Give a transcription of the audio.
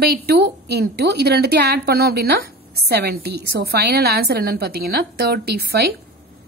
By 2 into இது ரெண்டுத்தையும் add பண்ணோம் அப்படின்னா 70. So final answer என்னன்னு பார்த்தீங்கன்னா 35.